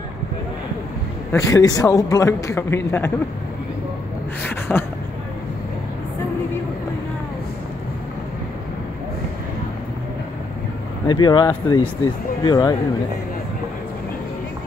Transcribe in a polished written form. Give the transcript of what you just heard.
Look at this old bloke coming now. So many people coming now. Maybe alright after these. Be alright in a minute.